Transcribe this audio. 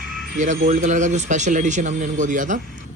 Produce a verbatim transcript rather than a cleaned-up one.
ये रहा gold colour का जो स्पेशल एडिशन हमने इनको दिया था।